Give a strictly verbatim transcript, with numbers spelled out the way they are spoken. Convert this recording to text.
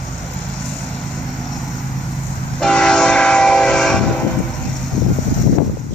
(no speech)